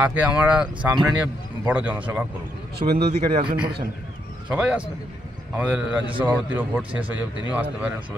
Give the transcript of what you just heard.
তাকে আমরা সামনে নিয়ে বড় জনসভা করব। শুভেন্দু অধিকারী আসবেন বলেছেন? সবাই আসবেন। আমাদের রাজ্য সভাপতিরও ভোট শেষ হয়ে যাবে, তিনিও আসতে পারেন।